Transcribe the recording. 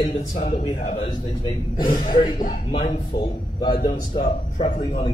In the time that we have, I just need to be very mindful that I don't start prattling on.